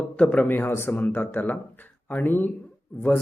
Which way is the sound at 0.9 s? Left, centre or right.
Left.